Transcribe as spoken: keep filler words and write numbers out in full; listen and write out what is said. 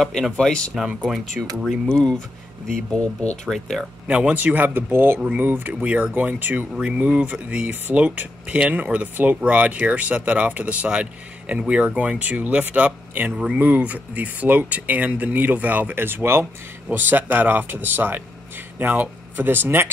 Up in a vise, and I'm going to remove the bowl bolt right there. Now, once you have the bowl removed, we are going to remove the float pin or the float rod here, set that off to the side, and we are going to lift up and remove the float and the needle valve as well. We'll set that off to the side. Now, for this next